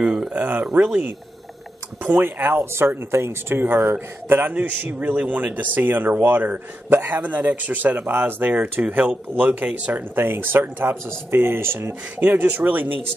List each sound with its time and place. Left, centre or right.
0.0 s speech: centre
0.4 s speech: right
2.0 s a man's voice: right
12.2 s speech: right